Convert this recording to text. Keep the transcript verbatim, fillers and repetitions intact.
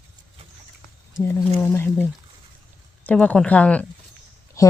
เดี๋ยวน้องนิวเอามาให้เบิ่ง แต่ว่าค่อนข้าง